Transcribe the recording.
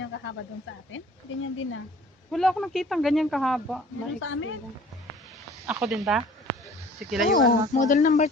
Yung kahaba doon sa atin? Ganyan din ah. Wala akong nakitang ganyan kahaba. Meron sa amin. Ako din ba? Sige, layuan mo ako. Oo, model number.